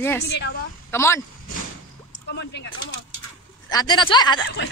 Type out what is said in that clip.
Yes. Come on. Come on, Priyanka, come on. हातले नछु है।